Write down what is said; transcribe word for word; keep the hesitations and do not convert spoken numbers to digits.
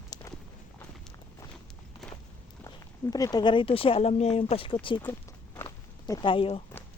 Siyempre, taga rito siya. Alam niya yung pasikot-sikot. Kaya tayo.